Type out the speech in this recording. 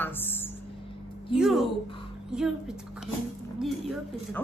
France. Europe. Europe is the Europe is the.